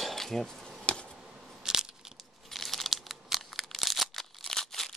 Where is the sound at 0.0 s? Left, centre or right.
Centre.